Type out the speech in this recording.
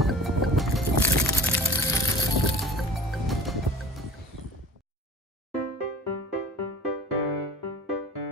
(no speech)